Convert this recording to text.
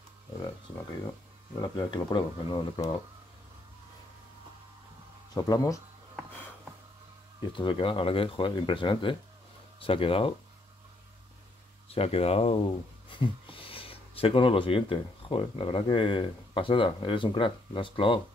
A ver, se me ha caído. Es la primera vez que lo pruebo, que no lo he probado. Soplamos. Y esto se queda, ahora que, joder, impresionante, ¿eh? Se ha quedado seco, no lo siguiente. Joder, la verdad que pasada, eres un crack, lo has clavado.